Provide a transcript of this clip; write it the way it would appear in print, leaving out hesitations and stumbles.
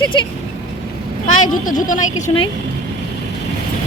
ছি। পায়ে জুতো জুতো নাই, কিছু নাই।